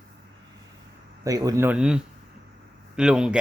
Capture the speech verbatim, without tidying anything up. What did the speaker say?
ไปอุดหนุน ลุงแก